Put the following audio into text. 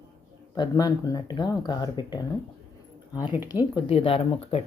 పద్మ అనుకున్నట్టుగా ఒక 6 పెట్టాను. ఆరిటికి కొద్దిగా దారం ముక్క కట్.